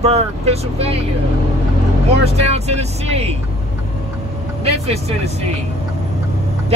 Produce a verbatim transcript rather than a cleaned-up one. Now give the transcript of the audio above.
Pennsylvania, Morristown, Tennessee, Memphis, Tennessee.